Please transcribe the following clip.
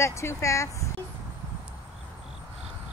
That too fast?